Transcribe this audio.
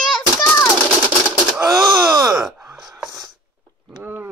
Let's go! Ugh!